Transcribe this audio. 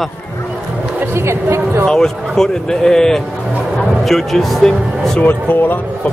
But she gets picked up. I was put in the judges thing, so was Paula.